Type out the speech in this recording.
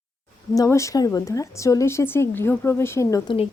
নমস্কার বন্ধুরা, চলে এসেছি গৃহপ্রবেশের নতুন।